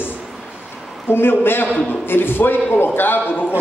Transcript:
O meu método, ele foi colocado no